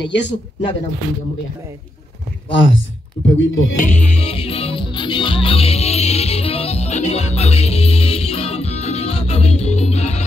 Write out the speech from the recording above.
Yesu nave na kũtũngĩa mũvea. Basi, tupe wimbo.